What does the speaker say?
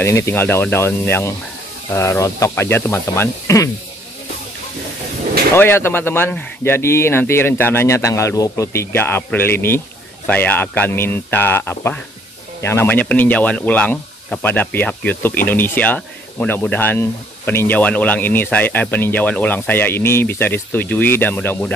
Dan ini tinggal daun-daun yang rontok aja teman-teman. Oh ya teman-teman, jadi nanti rencananya tanggal 23 April ini saya akan minta apa yang namanya peninjauan ulang kepada pihak YouTube Indonesia. Mudah-mudahan peninjauan ulang saya ini bisa disetujui dan mudah-mudahan.